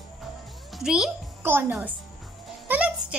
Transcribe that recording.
Green corners. Now let's